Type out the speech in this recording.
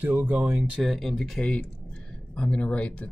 Still going to indicate, I'm going to write that.